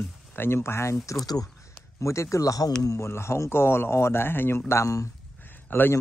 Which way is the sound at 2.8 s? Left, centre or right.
Left.